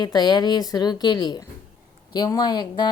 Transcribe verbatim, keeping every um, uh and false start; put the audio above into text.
तयारी सुरू केली. केव्हा एकदा.